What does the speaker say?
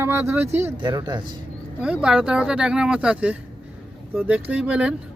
মাছ ধরেছি, 13টা আছে, ওই 12-13টা ট্যাংরা মাছ আছে। তো দেখতেই পেলেন।